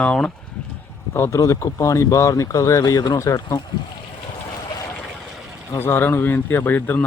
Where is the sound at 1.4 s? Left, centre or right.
Left.